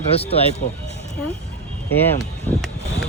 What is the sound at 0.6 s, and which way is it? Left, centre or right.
Speech, left.